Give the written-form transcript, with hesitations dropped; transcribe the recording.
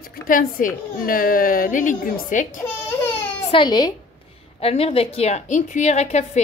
Pincée n les légumes secs salés. Rniɣ daki une cuillère à café.